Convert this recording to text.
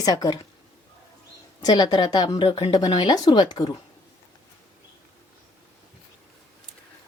साखर. चला तर आता आम्रखंड बनवायला सुरुवात करू.